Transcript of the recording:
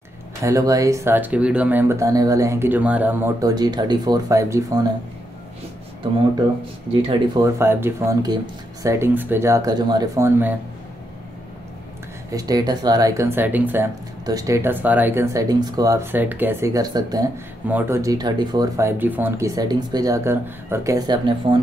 Hello guys, आज के video में हम बताने वाले हैं कि जो हमारा मोटो G34 5G phone है, तो मोटो G34 5G phone की सेटिंग्स पे जाकर जो हमारे फ़ोन में status bar icon settings है, तो status bar icon settings को आप सेट कैसे कर सकते हैं मोटो G34 5G phone की सेटिंग्स पे जाकर, और कैसे अपने फ़ोन।